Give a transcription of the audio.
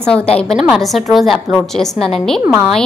చవితి అయిపోయిన మరుసటి రోజు అప్లోడ్ చేస్తున్నానండి. మా